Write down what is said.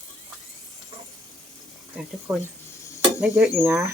แต่ทุกคน ได้เยอะอยู่นะ